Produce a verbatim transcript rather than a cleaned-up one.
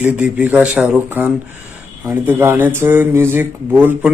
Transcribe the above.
दीपिका, शाहरुख खान आणि ते गाण्याचं म्युझिक, बोल पण.